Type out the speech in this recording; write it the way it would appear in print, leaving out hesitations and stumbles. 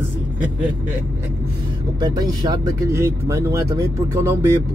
O pé tá inchado daquele jeito, mas não é também porque eu não bebo.